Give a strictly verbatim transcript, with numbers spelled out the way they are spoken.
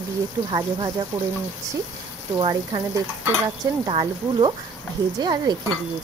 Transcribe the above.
দিয়ে একটু ভাজা ভাজা করে নিচ্ছি। তো আর এখানে দেখতে পাচ্ছেন ডালগুলো ভেজে আর রেখে দিয়েছি।